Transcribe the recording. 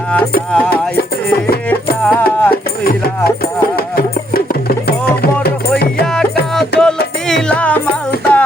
যায় রে, যায় উইরা যায়। ভ্রমর হইয়া কাজল দিলাম আলতা।